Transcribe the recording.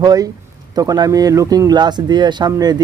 হই তখন আমি লুকিং গ্লাস দিয়ে সামনের।